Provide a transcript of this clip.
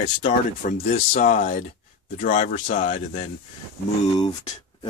I started from this side, the driver's side, and then moved.